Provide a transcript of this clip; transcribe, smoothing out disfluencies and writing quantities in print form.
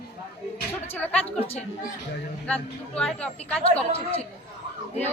ছোট ছেলে কাজ করছে, রাত 2টো 2:30 অব্দি কাজ করে ছোট ছেলে। দিয়ে।